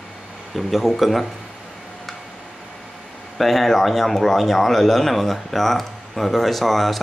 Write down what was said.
Dùng cho thú cưng á. Đây hai loại nha, một loại nhỏ loại lớn này mọi người. Đó, mọi người có thể so.